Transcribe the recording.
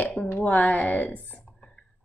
It was.